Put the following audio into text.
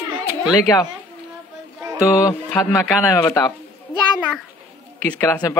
लेके आओ। तो फातिमा का नाम है बताओ? जाना। किस क्लास में?